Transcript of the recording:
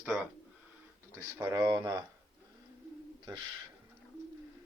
Tutaj z Faraona. Też.